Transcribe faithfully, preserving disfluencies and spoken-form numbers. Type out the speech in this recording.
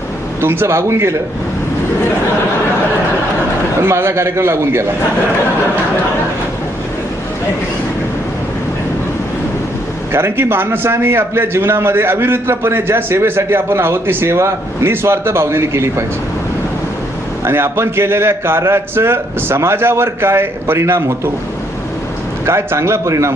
तुमचं भागून गेलं, पण माझा कार्यक्रम लागून गेला. कारण की माणसाने आपल्या जीवनामध्ये अविरतपणे ज्या सेवेसाठी आपण आहोत ती सेवा निस्वार्थ भावनेने केली पाहिजे. आणि आपण केलेल्या कार्याचं समाजावर काय परिणाम होतो, काय चांगला परिणाम.